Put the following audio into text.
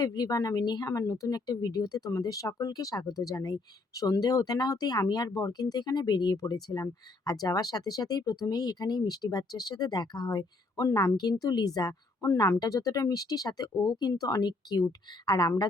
Everyone, আমি নেহা। আমার নতুন একটা ভিডিওতে তোমাদের সকলকে স্বাগত জানাই। সন্ধে হতে না হতেই আমি আর বর কিন্তু এখানে বেরিয়ে পড়েছিলাম। আর যাওয়ার সাথে সাথেই প্রথমেই এখানে মিষ্টি বাচ্চার সাথে দেখা হয়। ওর নাম কিন্তু লিজা। ওর নামটা যতটা মিষ্টি, সাথে ও কিন্তু অনেক কিউট। আর আমরা